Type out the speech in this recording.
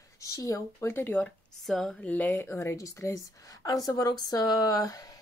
Și eu, ulterior, să le înregistrez. Am să vă rog să